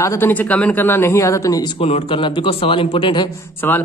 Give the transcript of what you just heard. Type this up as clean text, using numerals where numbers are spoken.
याद है तो नीचे कमेंट करना, नहीं याद है तो इसको नोट करना, because सवाल इंपॉर्टेंट है। सवाल।